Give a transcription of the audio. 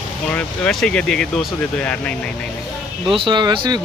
उन्होंने वैसे ही कह दिया कि 200 दे दो यार। नहीं नहीं नहीं नहीं, 200 वैसे भी।